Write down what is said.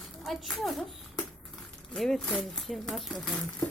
Açıyoruz. Evet Elifciğim, aç bakalım.